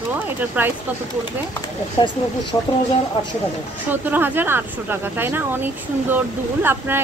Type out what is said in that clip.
এটার প্রাইস কত পড়বে? প্রাইস পড়বে 17,800 টাকা। 17,800 টাকা, তাই না? অনেক সুন্দর দুল। আপনারা।